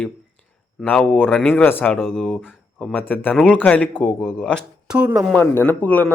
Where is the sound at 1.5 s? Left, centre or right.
Left.